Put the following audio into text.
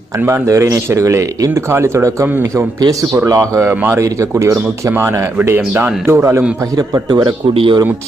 அன்பார்ந்த இறைநேசர்களே, இன்று காலை தொடக்கம் மிகவும் பேசு பொருளாக மாறியிருக்கக்கூடிய ஒரு முக்கியமான விடயம்தான் எல்லோராலும் பகிரப்பட்டு வரக்கூடிய ஒரு முக்கிய.